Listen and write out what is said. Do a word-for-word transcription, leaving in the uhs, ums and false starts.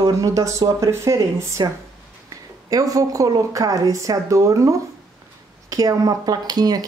Adorno da sua preferência. Eu vou colocar esse adorno, que é uma plaquinha.